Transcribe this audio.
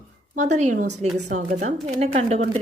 Mother യൂണിവേഴ്സിലേക്ക് സ്വാഗതം. എന്നെ കണ്ടുകൊണ്ടിരിക്കുന്ന.